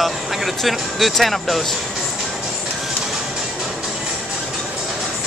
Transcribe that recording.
I'm gonna do 10 of those.